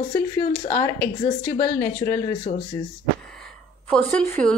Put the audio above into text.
Fossil fuels are exhaustible natural resources. Fossil fuels